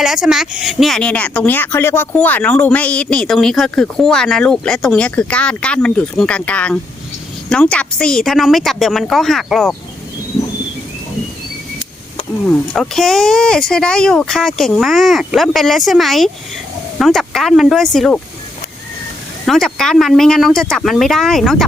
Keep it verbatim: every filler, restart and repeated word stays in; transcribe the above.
แล้วใช่ไหมเนี่ยเนี่ยเนี่ยตรงเนี้ยเขาเรียกว่าขั้วน้องดูแม่อีทนี่ตรงนี้ก็คือขั้วนะลูกและตรงเนี้ยคือก้านก้านมันอยู่ตรงกลางๆ น้องจับสิถ้าน้องไม่จับเดี๋ยวมันก็หักหรอก อืมโอเค ใช้ได้อยู่ค่ะเก่งมาก เริ่มเป็นแล้วใช่ไหม น้องจับก้านมันด้วยสิลูก น้องจับก้านมันไม่งั้นน้องจะจับมันไม่ได้ น้องจับ